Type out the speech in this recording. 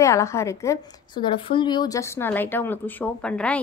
அழகாக இருக்குது. ஸோ இதோட full view just நான் லைட்டாக உங்களுக்கு ஷோ பண்ணுறேன்.